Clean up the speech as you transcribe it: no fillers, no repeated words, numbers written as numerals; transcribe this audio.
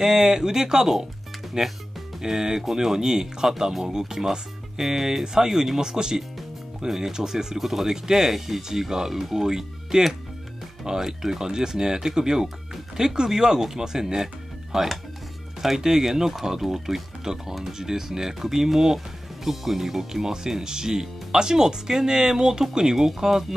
腕可動。ね。このように肩も動きます。左右にも少し、このようにね、調整することができて、肘が動いて、はい、という感じですね。手首は動きませんね。はい。最低限の可動といった感じですね。首も特に動きませんし、足も付け根も特に動かな